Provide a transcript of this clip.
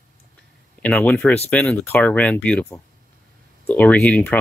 And I went for a spin and the car ran beautiful. The overheating problem.